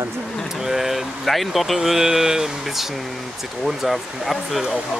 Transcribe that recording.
Leindotteröl, ein bisschen Zitronensaft, ein Apfel auch noch.